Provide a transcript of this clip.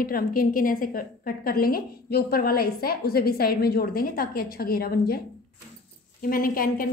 Metre हम केन केन ऐसे cut कर लेंगे। जो ऊपर वाला हिस्सा है उसे भी साइड में जोड़ देंगे ताकि अच्छा घेरा बन जाए। ये मैंने can can.